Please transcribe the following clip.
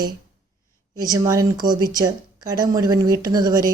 യജമാനൻ കോപിച്ച് കടം മുഴുവൻ വീട്ടുന്നതുവരെ.